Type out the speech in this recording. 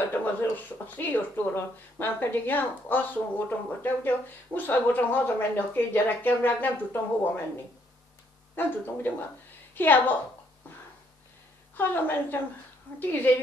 A szíjostóra, már pedig asszony voltam, de ugye muszáj voltam hazamenni a két gyerekkel, mert nem tudtam hova menni. Nem tudtam, ugye már hiába hazamentem, 10 évig.